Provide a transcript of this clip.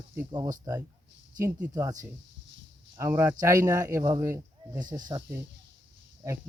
আর্থিক অবস্থায় চিন্তিত আছে। আমরা চাই না এভাবে দেশের সাথে এক।